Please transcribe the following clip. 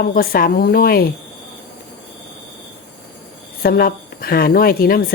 ำกว่าสามฮานอย สำหรับฮานอยที่นำเส